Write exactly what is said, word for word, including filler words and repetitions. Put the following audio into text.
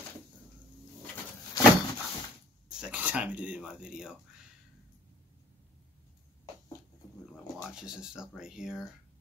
Second time I did it in my video. I can put my watches and stuff right here.